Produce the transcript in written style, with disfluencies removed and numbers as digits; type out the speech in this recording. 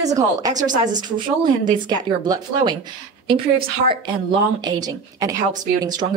Physical exercise is crucial and it's get your blood flowing, improves heart and lung aging, and it helps building stronger.